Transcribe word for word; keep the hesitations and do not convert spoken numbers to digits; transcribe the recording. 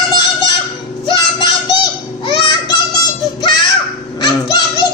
হ্যাঁ।